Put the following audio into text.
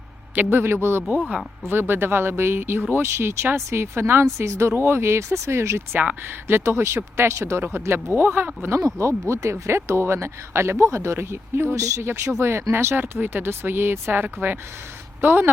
Якби ви любили Бога, ви би давали би і гроші, і час, і фінанси, і здоров'я, і все своє життя для того, щоб те, що дорого для Бога, воно могло бути врятоване. А для Бога дорогі люди. Тож, якщо ви не жертвуєте до своєї церкви, то